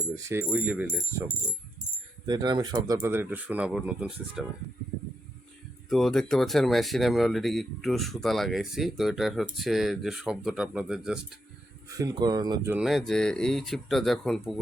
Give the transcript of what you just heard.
সে ওই লেভেলের শব্দ। তো এটা আমি শব্দ আপনাদের একটু শোনাবো নতুন সিস্টেমে। তো দেখতে পাচ্ছেন মেশিনে আমি অলরেডি একটু সুতা লাগাইছি। তো এটা হচ্ছে যে শব্দটা আপনাদের জাস্ট ফিল করানোর জন্য, যে এই চিপটা যখন পুকুর।